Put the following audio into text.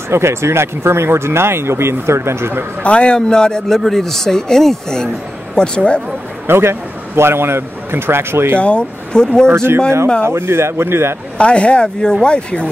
Okay, so you're not confirming or denying you'll be in the third Avengers movie. I am not at liberty to say anything whatsoever. Okay. Well, I don't want to contractually... Don't put words in my mouth. I wouldn't do that. Wouldn't do that. I have your wife here.